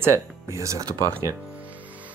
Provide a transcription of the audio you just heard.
Jezu, jak to pachnie.